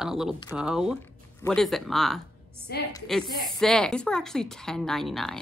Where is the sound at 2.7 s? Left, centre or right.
Left.